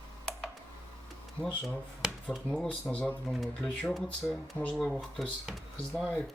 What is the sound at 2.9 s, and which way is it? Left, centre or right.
Speech, centre.